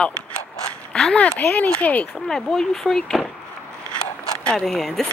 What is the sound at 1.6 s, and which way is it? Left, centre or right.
Speech, left.